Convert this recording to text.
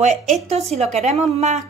Pues esto, si lo queremos más